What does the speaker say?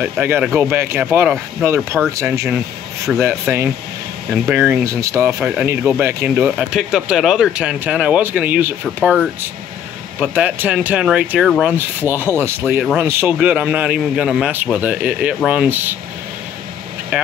I got to go back. I bought another parts engine for that thing and bearings and stuff. I need to go back into it. I picked up that other 1010. I was going to use it for parts, but that 1010 right there runs flawlessly. It runs so good, I'm not even going to mess with it. It runs.